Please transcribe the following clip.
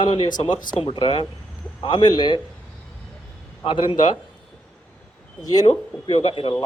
ನೀವು ಸಮರ್ಪಿಸ್ಕೊಂಡ್ಬಿಟ್ರೆ ಆಮೇಲೆ ಅದರಿಂದ ಏನು ಉಪಯೋಗ ಇರಲ್ಲ.